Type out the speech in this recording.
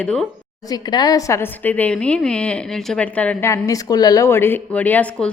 ఇక్కడ సరస్వతీదేవిని నిల్చోబెడతారంటే అన్ని స్కూళ్ళలో ఒడియా స్కూల్స్.